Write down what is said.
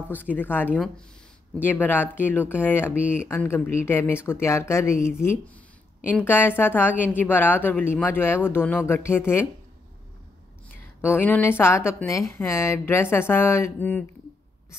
उसकी दिखा रही हूँ। ये बारात की लुक है, अभी अनकम्प्लीट है, मैं इसको तैयार कर रही थी। इनका ऐसा था कि इनकी बारात और वलीमा जो है वो दोनों इकट्ठे थे, तो इन्होंने साथ अपने ड्रेस ऐसा।